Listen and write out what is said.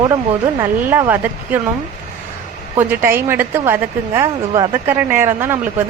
போடும்போது நல்லா வதக்கணும். கொஞ்சம் டைம் எடுத்து வதக்குங்க. அது வதக்கிற நேரம் தான் நம்மளுக்கு வந்து.